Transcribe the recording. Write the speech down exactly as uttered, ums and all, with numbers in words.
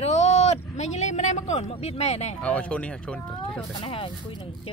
រត់មកយលីម្នេះមកកូនមកបៀតម៉ែណែ អូឈូនេះឈូ ឈូតនេះហើយអង្គុយនឹងជើ។